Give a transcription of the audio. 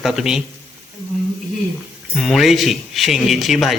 आता तुम्ही ही मुळेची शेंगेची भाजी.